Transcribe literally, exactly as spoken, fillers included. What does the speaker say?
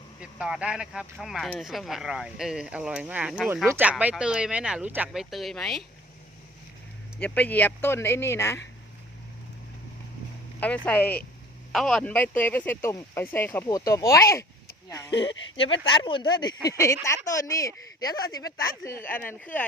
ติดต่อได้นะครับข้าวหมาก เออ สุด ข้าวหมาก อร่อย เอออร่อยมาก มีทั้ง นู่นรู้จัก ข้าวขาว ใบเตยไหมน่ะ รู้จักใบเตยไหมอย่าไปเหยียบต้นไอ้นี่นะ เอาไปใส่ เอาอ่อนใบเตยไปใส่ต้มไปใส่ข้าวโพดต้มโอ๊ย อย่าง อย่าไปตัดหุ่นเธอดิ ตัดต้นนี่เดี๋ยวเธอสิไปตัดถืออันนั้นคือ